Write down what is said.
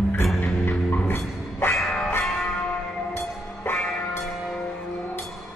(no speech)